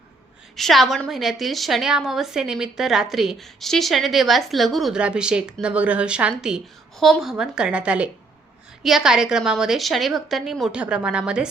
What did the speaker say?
श्रावण महिन्यातील शनी अमावस्येनिमित्त रात्री श्री शनिदेवास लघुरुद्राभिषेक, नवग्रह शांती, होम हवन करण्यात आले. या कार्यक्रमामध्ये शनिभक्तांनी मोठ्या प्रमाणामध्ये.